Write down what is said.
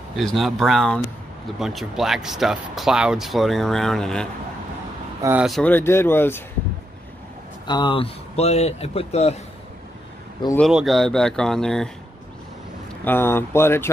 It is not brown with a bunch of black stuff, clouds floating around in it. So what I did was, bled it. I put the little guy back on there. Bled it,